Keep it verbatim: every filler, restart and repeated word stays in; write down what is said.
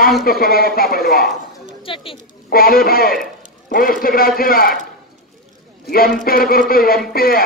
शांत स्वभावाचा पैलवान, qualified, post graduate, MPEd करतो, एमपीएड.